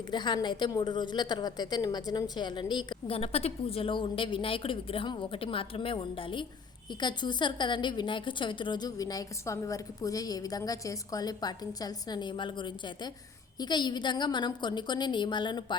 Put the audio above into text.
విగ్రహాన్ని అయితే 3 రోజుల తర్వాత అయితే నిమజ్జనం చేయాలండి. ఇక గణపతి పూజలో ఉండే వినాయకుడి విగ్రహం ఒకటి మాత్రమే ఉండాలి. ఇక చూసారు కదండి, వినాయక చవితి రోజు వినాయక స్వామి వారికి పూజ ఏ విధంగా చేసుకోవాలి, పాటించాల్సిన నియమాల గురించి అయితే. ఇక ఈ విధంగా మనం కొన్ని కొన్ని నియమాలను.